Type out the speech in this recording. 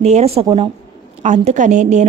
నీరసగుణం. అందుకనే నేను.